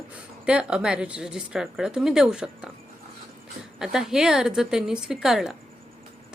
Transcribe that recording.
त्या मॅरेज रजिस्ट्रारकडे तुम्ही देऊ शकता. आता हे अर्ज त्यांनी स्वीकारला.